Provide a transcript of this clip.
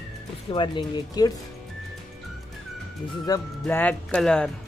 उसके बाद लेंगे kits. This is a black colour.